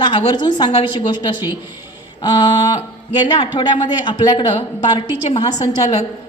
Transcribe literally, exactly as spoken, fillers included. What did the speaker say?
आवर्जून सांगावीशी गोष्ट अशी, गेल्या आठवड्यामध्ये आपल्याकडं बार्टीचे महासंचालक.